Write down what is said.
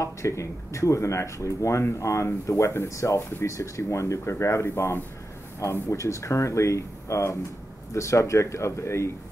Ticking, two of them actually, one on the weapon itself, the B-61 nuclear gravity bomb, which is currently the subject of a